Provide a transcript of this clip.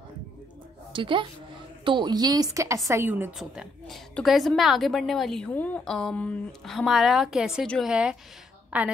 ठीक है, तो ये इसके SI units होते हैं। तो गाइस अब मैं आगे बढ़ने वाली हूँ, हमारा कैसे जो है।